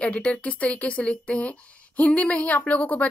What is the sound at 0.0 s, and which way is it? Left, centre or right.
Speech, left.